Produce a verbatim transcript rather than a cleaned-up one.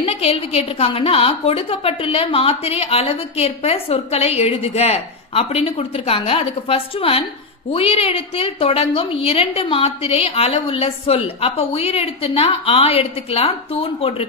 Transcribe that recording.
என்ன கேள்வி கேட்டிருக்காங்கன்னா, கொடுக்கப்பட்டுள்ள மாத்திரை அளவுக்கேற்ப சொற்களை எழுதுக அப்படின்னு கொடுத்திருக்காங்க. அதுக்கு ஃபர்ஸ்ட் ஒன், உயிரெழுத்தில் தொடங்கும் இரண்டு மாத்திரை அளவுள்ள சொல். அப்ப உயிரெழுத்துனா ஆ எடுத்துக்கலாம், தூண் போட்டிருக்கு.